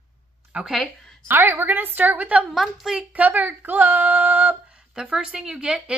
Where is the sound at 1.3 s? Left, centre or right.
Right.